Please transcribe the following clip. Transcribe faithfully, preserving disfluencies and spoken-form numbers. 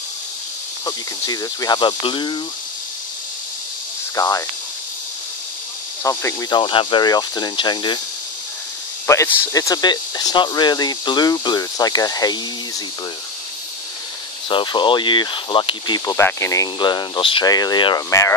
Hope you can see this. We have a blue sky. Something we don't have very often in Chengdu. But it's it's a bit, it's not really blue blue, it's like a hazy blue. So for all you lucky people back in England, Australia, America,